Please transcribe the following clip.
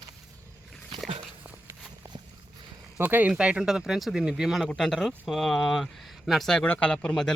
Okay, ఇంత height ఉంటుంది friends. దీన్ని భీమన్న గుట్ట అంటారు. నర్సాయిగూడ కలాపూర్ మధ్యలో.